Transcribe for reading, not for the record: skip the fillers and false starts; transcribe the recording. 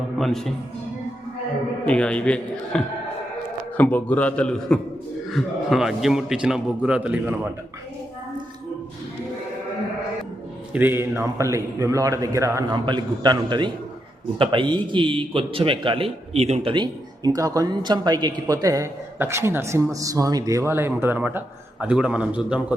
మనిషి. ఇక ఇవే బొగ్గురాతలు, అగ్గి ముట్టించిన బొగ్గురాతలు ఇవన్నమాట. ఇది నాంపల్లి వేములవాడ దగ్గర నాంపల్లి గుట్ట అని ఉంటుంది. గుట్ట పైకి కొంచెం ఎక్కాలి, ఇది ఉంటుంది. ఇంకా కొంచెం పైకి ఎక్కిపోతే లక్ష్మీ నరసింహస్వామి దేవాలయం ఉంటుంది అనమాట. అది కూడా మనం చూద్దాం.